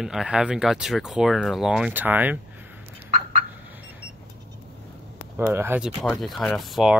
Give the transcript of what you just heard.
I haven't got to record in a long time, but I had to park it kind of far.